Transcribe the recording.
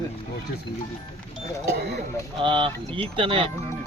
ಈಗ ತಾನೇ.